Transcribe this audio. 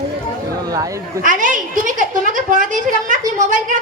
আরে তোমাকে পড়া দিয়েছিলাম না, তুই মোবাইল কেন?